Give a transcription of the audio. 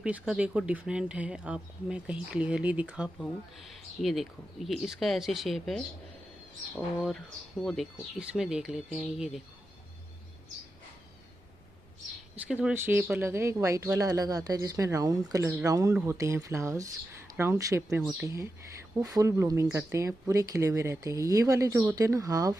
इसका देखो डिफरेंट है, आपको मैं कहीं क्लियरली दिखा पाऊँ। ये देखो, ये इसका ऐसे शेप है और वो देखो इसमें देख लेते हैं। ये देखो इसके थोड़े शेप अलग है, एक वाइट वाला अलग आता है जिसमें round colour, round होते हैं flowers, round shape में होते हैं, वो फुल ब्लूमिंग करते हैं, पूरे खिले हुए रहते हैं। ये वाले जो होते हैं ना हाफ।